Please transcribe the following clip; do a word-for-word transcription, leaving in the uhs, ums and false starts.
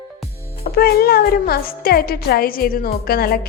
അപ്പോൾ എല്ലാവരും മസ്റ്റായിട്ട് ട്രൈ ചെയ്ത് നോക്കുക. നല്ല.